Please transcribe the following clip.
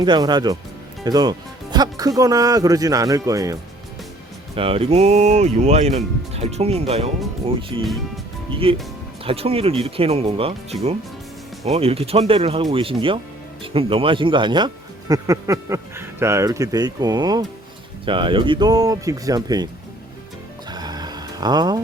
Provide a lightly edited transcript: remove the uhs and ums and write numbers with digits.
성장을 하죠. 그래서 확 크거나 그러진 않을 거예요. 자, 그리고 요 아이는 달총인가요? 이게 달총이를 이렇게 해놓은 건가? 지금? 이렇게 천대를 하고 계신겨? 지금 너무하신 거 아니야? 자, 이렇게 돼 있고, 자, 여기도 핑크 샴페인. 자,